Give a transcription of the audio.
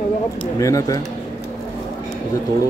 मेहनत है, उसे तोड़ो।